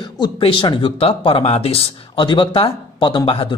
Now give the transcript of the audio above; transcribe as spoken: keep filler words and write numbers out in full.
उत्प्रेषणयुक्त परमादेश। अधिवक्ता पदमबहादुर।